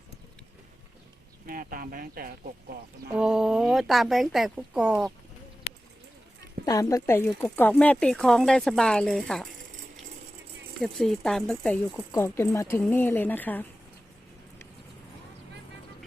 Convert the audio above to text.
แม่ตามไปตั้งแต่กกอกมา โอ้ตามไปตั้งแต่กกอก ตามตั้งแต่อยู่กกอกแม่ตีคล้องได้สบายเลยค่ะ FC ตามตั้งแต่อยู่กกอกจนมาถึงนี่เลยนะคะ